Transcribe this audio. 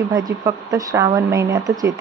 भाजी फक्त श्रावण महिन्यातच येते.